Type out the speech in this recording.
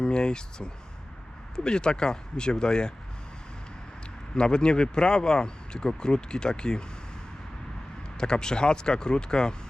Miejscu. To będzie taka, mi się wydaje, nawet nie wyprawa, tylko krótki taki, taka przechadzka krótka.